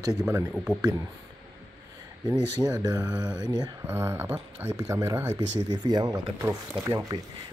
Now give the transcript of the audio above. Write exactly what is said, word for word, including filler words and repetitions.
Gimana nih Oppo Pin. Ini isinya ada ini ya, uh, apa, I P kamera, I P C C T V yang waterproof, tapi yang P.